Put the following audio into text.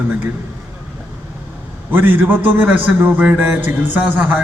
ഉണ്ടെങ്കിൽ ഒരു 21 ലക്ഷം രൂപയുടെ ചികിത്സാ സഹായം.